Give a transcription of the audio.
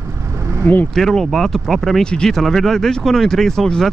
Monteiro Lobato propriamente dita. Na verdade, desde quando eu entrei em São José